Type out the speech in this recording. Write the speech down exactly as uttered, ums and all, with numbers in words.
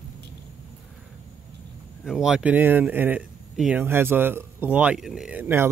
And wipe it in, and it, you know, has a light. Now.